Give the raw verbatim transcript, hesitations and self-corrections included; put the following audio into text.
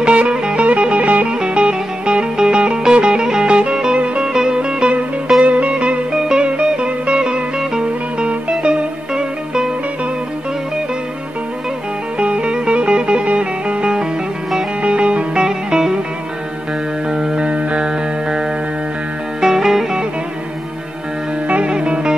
(no speech)